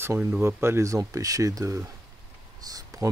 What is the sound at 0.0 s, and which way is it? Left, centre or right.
Speech, right.